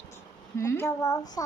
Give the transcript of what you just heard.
হুম।